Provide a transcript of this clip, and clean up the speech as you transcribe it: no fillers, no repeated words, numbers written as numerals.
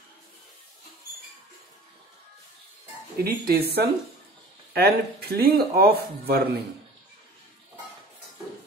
Irritation and feeling of burning.